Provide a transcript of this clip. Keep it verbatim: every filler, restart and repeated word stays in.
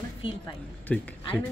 Feel পাই না। ঠিক।